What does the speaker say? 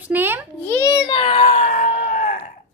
Name?